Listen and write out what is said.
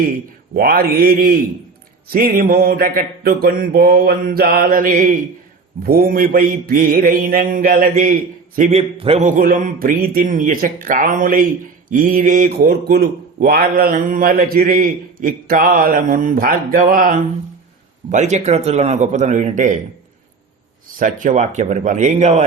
వారేరి సిరిమూట కట్టుకొన్పోవంజాలలే భూమిపై పేరైనంగలదే శివి ప్రముఖులం ప్రీతిన్ యశకాములై ఈరే కోర్కులు వార్లనన్మలచిరే ఇక్కాలమున్ భార్గవా. బలిచక్రవర్తుల్లో ఉన్న గొప్పతనం ఏంటంటే సత్యవాక్య పరిపాలన. ఏం కావాలి?